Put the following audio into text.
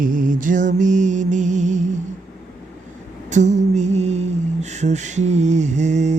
যামিনী তুমি শশী হে।